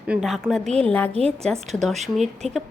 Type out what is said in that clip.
ঢাকনা দিয়ে লাগিয়ে জাস্ট 10 মিনিট থেকে